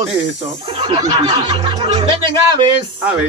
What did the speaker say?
Eso. Venden aves. Aves.